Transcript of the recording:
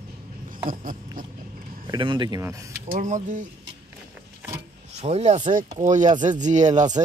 এটার মধ্যে কি মাছ? ওর মধ্যে শৈল আছে, কই আছে, জিএল আছে।